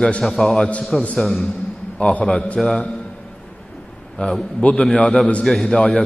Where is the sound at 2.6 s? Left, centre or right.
Centre.